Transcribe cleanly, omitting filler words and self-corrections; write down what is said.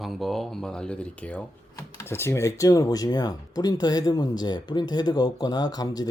방법 한번 알려드릴게요. 자, 지금 액정을 보시면 프린터 헤드 문제, 프린터 헤드가 없거나 감지되지